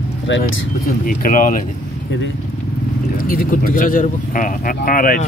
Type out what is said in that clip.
Right. ఇక్కడ రావాలి. ఇది కొద్దిగా జరుపు. రైట్.